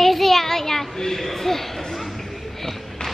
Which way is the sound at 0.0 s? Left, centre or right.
Centre.